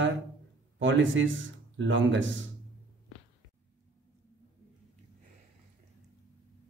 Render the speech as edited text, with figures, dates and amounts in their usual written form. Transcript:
Pollicis longus.